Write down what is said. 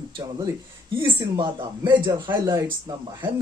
Channel ಅಲ್ಲಿ ಈ ಸಿನಿಮಾದ ಮೇಜರ್ ಹೈಲೈಟ್ಸ್ ನಮ್ಮ ಹೆಮ್ಮೆ.